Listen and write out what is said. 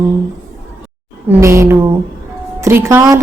నేను త్రికాల.